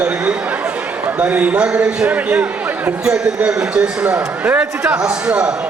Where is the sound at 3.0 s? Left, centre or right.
Centre.